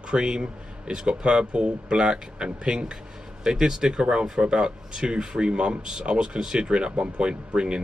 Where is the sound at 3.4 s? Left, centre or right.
Right.